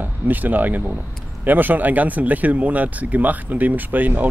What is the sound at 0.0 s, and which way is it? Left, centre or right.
Speech, right.